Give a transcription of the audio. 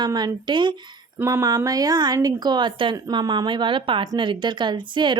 అంటే మా మామయ్య అండ్ ఇంకో అతను, మా మామయ్య వాళ్ళ పార్ట్నర్ ఇద్దరు కలిసి.